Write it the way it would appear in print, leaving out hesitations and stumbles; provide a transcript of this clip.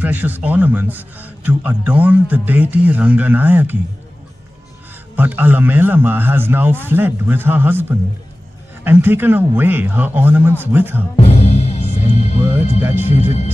Precious ornaments to adorn the deity Ranganayaki. But Alamelamma has now fled with her husband and taken away her ornaments with her. Send word that she